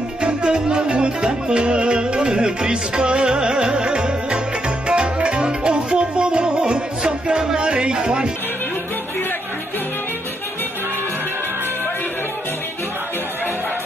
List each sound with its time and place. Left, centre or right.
0.2 s music: centre